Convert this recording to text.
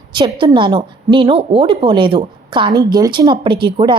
చెప్తున్నాను, నేను ఓడిపోలేదు, కానీ గెలిచినప్పటికీ కూడా.